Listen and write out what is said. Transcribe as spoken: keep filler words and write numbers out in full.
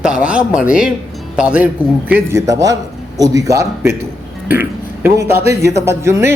তারা মানে তাদের কুকুরকে জেতাবার অধিকার পেত এবং তাদের জেতাবার জন্যে।